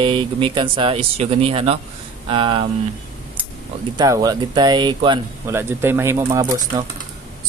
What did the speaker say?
Gumikan sa issue ganiha, no. Wala gitay kuan, wala jud tay mahimo, mga boss, no.